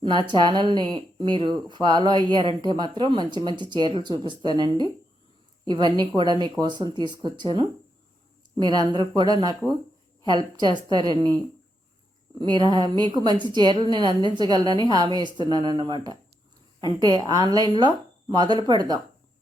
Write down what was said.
నా ఛానల్ని మీరు ఫాలో అయ్యారంటే మాత్రం మంచి మంచి చీరలు చూపిస్తానండి. ఇవన్నీ కూడా మీకోసం తీసుకొచ్చాను. మీరందరూ కూడా నాకు హెల్ప్ చేస్తారని, మీకు మంచి చీరలు నేను అందించగలనని హామీ ఇస్తున్నాను అన్నమాట. అంటే ఆన్లైన్లో మొదలు పెడదాం.